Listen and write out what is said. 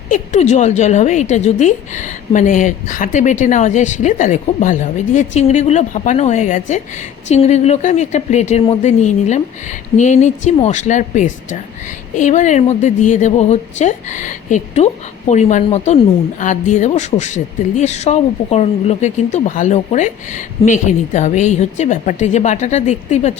একটু জল জল হবে, এটা যদি মানে হাতে বেটে নেওয়া যায় শিলে তাহলে খুব ভালো হবে। এদিকে চিংড়িগুলো ভাপানো হয়ে গেছে। চিংড়িগুলোকে আমি একটা প্লেটের মধ্যে নিয়ে নিলাম। নিয়ে নিচ্ছি মশলার পেস্টটা। এবার এর মধ্যে দিয়ে দেবো হচ্ছে একটু পরিমাণ মতো নুন, আর দিয়ে দেবো সর্ষের তেল। দিয়ে সব উপকরণগুলোকে কিন্তু ভালো করে মেখে নিতে হবে। এই হচ্ছে ব্যাপারটা। যে বাটাটা দেখতেই পাচ্ছ।